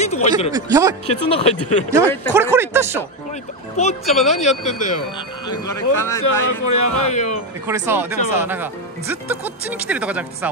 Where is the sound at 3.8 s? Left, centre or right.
Centre.